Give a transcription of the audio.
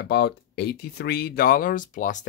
About $83 plus.